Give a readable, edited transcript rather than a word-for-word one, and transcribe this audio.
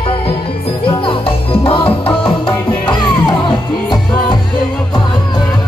Sika.